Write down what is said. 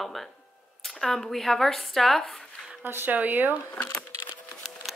But we have our stuff. I'll show you.